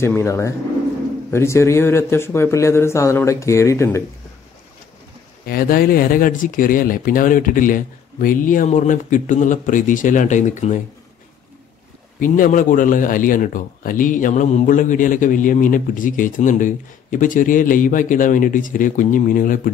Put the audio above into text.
ചെമ്മീനാണ്. ഒരു ചെറിയൊരു അത്യാവശ്യം കുഴപ്പമില്ലാത്തൊരു സാധനം ഇവിടെ കയറിയിട്ടുണ്ട്. ഏതായാലും എര കടിച്ച് കയറിയല്ലേ, പിന്നെ അവനെ വിട്ടിട്ടില്ലേ. വലിയ അമൂറിനെ കിട്ടുന്നുള്ള പ്രതീക്ഷയിലാണ് നിൽക്കുന്നത്. പിന്നെ നമ്മളെ കൂടെ ഉള്ളത് അലിയാണ് കേട്ടോ. അലി നമ്മളെ മുമ്പുള്ള വീഡിയോയിലൊക്കെ വലിയ മീനെ പിടിച്ച് കയറ്റുന്നുണ്ട്. ഇപ്പോൾ ചെറിയ ലൈവാക്കി ഇടാൻ വേണ്ടിയിട്ട് ചെറിയ കുഞ്ഞു മീനുകളെ.